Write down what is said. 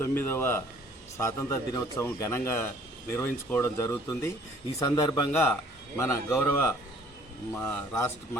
9వ స్వాతంత్ర దినోత్సవం ఘనంగా నిర్వహించుకోవడం జరుగుతుంది. ఈ సందర్భంగా మన గౌరవ మా రాష్ట్ర.